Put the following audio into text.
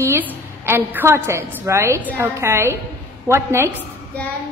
And cut it, right? Yes. Okay. What next? Then.